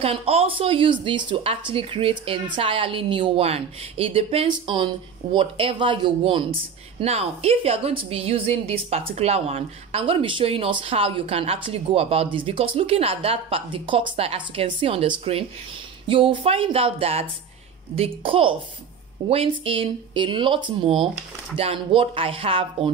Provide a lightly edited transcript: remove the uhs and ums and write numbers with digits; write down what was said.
Can also use this to actually create entirely new one. It depends on whatever you want. Now, if you are going to be using this particular one, I'm going to be showing us how you can actually go about this, because looking at that part, the Cocstyle, as you can see on the screen, you'll find out that the curve went in a lot more than what I have on.